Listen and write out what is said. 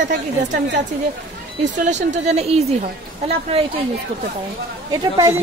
থাকি, জাস্ট আমি চাচ্ছি যে ইনস্টলেশনটা যেন ইজি হয়, তাহলে আপনারা এটা ইউজ করতে পারেন। এটার প্রাইস।